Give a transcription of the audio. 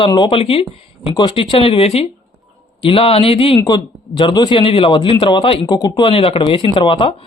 దాని లోపలికి ఇంకో స్టిచ్ అనేది వేసి ఇలా అనేది ఇంకో జర్దోసి అనేది ఇలా వదిలిన తర్వాత ఇంకో కుట్టు అనేది అక్కడ వేసిన తర్వాత